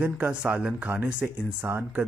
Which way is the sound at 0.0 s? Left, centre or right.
Centre.